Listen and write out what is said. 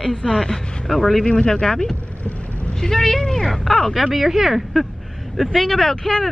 Is that, oh, we're leaving without Gabby? She's already in here. Oh, Gabby, you're here. The thing about Canada